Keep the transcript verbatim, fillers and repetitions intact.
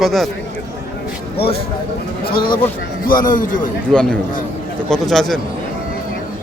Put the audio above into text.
কথা? বয়স ছয় পর জুয়ান হয়ে গেছে ভাই। জুয়ানি হয়ে গেছে। তো কত চাচ্ছেন?